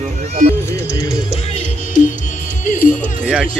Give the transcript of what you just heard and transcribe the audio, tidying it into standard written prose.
E aqui.